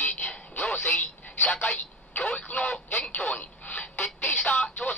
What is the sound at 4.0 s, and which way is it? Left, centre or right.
Music, left.